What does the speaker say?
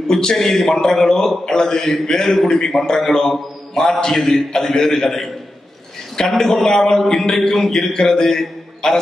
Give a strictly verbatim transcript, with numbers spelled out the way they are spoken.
உச்ச நீதிமன்றங்களோ அல்லது வேறு குடிமை மன்றங்களோ மாற்றியது, அது வேறு கதை. கண்டுகொள்ளாமல் இன்றைக்கும் இருக்கிறது.